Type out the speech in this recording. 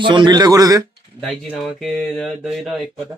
শোন, বিলটা করে দে। ডাইজিন আমাকে দাও এক পাতা।